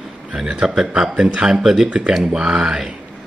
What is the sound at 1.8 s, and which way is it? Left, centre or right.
Speech, right.